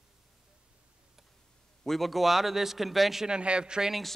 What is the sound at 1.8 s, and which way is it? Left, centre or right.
Speech, centre.